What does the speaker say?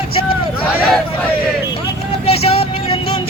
भारत देशातील हिंदूंचे.